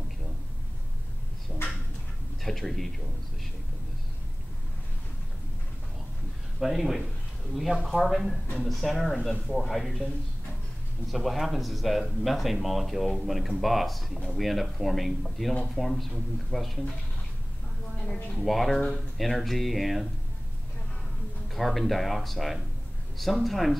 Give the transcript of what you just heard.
Molecule. So tetrahedral is the shape of this. But anyway, we have carbon in the center and then four hydrogens. And so what happens is that methane molecule, when it combusts, we end up forming, do you know what forms from combustion? Energy. Water, energy, and carbon dioxide. Sometimes